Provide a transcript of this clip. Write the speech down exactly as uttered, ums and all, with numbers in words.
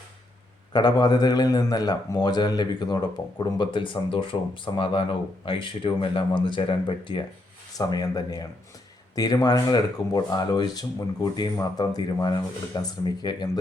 കടബാധ്യതകളിൽ നിന്നെല്ലാം മോചനം ലഭിക്കുന്നതോടൊപ്പം കുടുംബത്തിൽ സന്തോഷവും സമാധാനവും ഐശ്വര്യവുമെല്ലാം വന്നു ചേരാൻ പറ്റിയ സമയം തന്നെയാണ്. തീരുമാനങ്ങൾ എടുക്കുമ്പോൾ ആലോചിച്ചും മുൻകൂട്ടിയും മാത്രം തീരുമാനങ്ങൾ എടുക്കാൻ ശ്രമിക്കുക. എന്ത്.